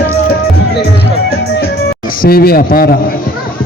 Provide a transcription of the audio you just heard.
ಸೇವೆ ಅಪಾರ.